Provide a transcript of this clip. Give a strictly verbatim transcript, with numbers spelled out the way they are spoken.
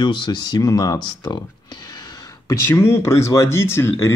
семнадцатого. Почему производитель